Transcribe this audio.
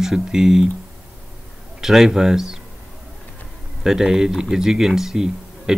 To the drivers that I had. As you can see, I